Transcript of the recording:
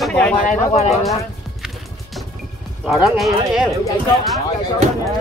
Qua đây nó qua đây nữa. Rồi đó ngay đó em.